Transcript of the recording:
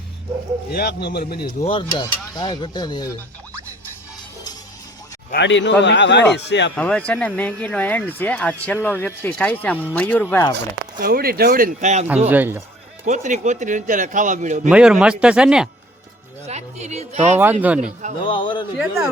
એક નંબર બની, જોરદાર, કાંઈ ઘટે નહીં એવી. વાડી નો તો મિત્રો, આ વાડી છે આપણે. હવે છે ને મેગીનો એન્ડ છે. આ છેલ્લો વ્યક્તિ ખાય છે, આ મયુરભાઈ આપણે. ઢવડી ઢવડીને ખાય આમ જો. આમ જોઈ લો. કોતરી કોતરી અત્યારે ખાવા મળ્યો. મયુર મસ્ત છે ને? તો વાંધો નહીં. નવા વર્ષની.